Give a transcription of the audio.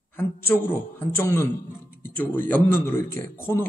한쪽으로, 한쪽 눈 이쪽으로 옆 눈으로 이렇게 코너.